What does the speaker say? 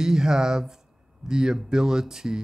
We have the ability.